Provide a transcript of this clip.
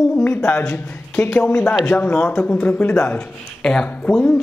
Umidade. O que que é umidade? Anota com tranquilidade. É a quantidade